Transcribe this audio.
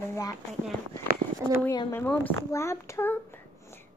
That right now. And then we have my mom's laptop.